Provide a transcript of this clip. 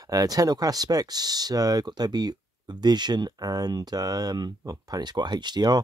Technical aspects, got Dolby Vision and well, apparently it's got HDR.